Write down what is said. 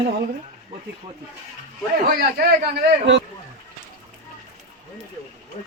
হয়ে গেছে।